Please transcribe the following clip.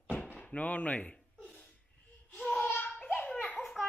No niin.